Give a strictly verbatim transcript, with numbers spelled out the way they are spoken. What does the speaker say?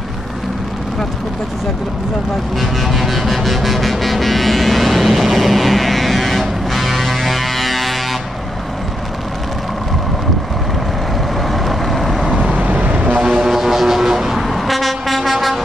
Patrz, chłopak ci zawadzi.